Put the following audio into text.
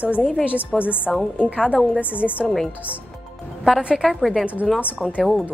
Seus níveis de exposição em cada um desses instrumentos. Para ficar por dentro do nosso conteúdo,